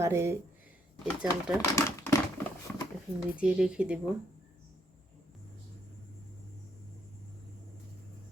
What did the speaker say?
আর এই চালটা এখন ভিজিয়ে রেখে দেব।